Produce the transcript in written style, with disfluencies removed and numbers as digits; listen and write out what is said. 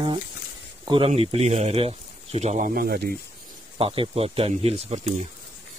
Kurang dipelihara, sudah lama nggak dipakai buat downhill sepertinya.